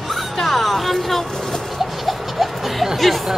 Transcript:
Stop. Mom, help.